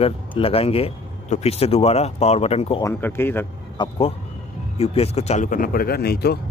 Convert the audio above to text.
अगर लगाएंगे तो फिर से दोबारा पावर बटन को ऑन करके ही आपको यूपीएस को चालू करना पड़ेगा, नहीं तो।